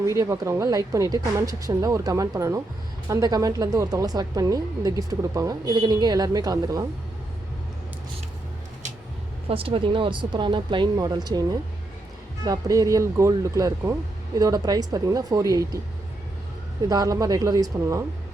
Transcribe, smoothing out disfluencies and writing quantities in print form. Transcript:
Video பார்க்குறவங்க like பண்ணிவிட்டு comment செக்ஷனில் ஒரு கமெண்ட் பண்ணணும். அந்த கமெண்ட்லேருந்து ஒருத்தவங்கள செலக்ட் பண்ணி இந்த கிஃப்ட் கொடுப்பாங்க. இதுக்கு நீங்கள் எல்லாருமே கலந்துக்கலாம். ஃபஸ்ட்டு பார்த்தீங்கன்னா ஒரு சூப்பரான plain model chain. இது அப்படியே ரியல் கோல்டு லுக்கில் இருக்கும். இதோட ப்ரைஸ் பார்த்தீங்கன்னா 480. இது தாராளமாக ரெகுலர் யூஸ் பண்ணலாம்.